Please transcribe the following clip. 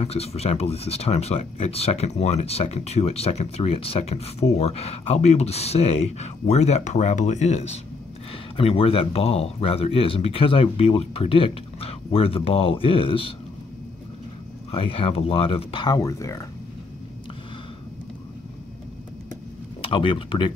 Axis, for example, at this time, so at second 1, at second 2, at second 3, at second 4, I'll be able to say where that parabola is. I mean, where that ball, rather, is. And because I'll be able to predict where the ball is, I have a lot of power there. I'll be able to predict